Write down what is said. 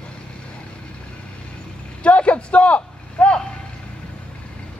Jacob, stop! Stop!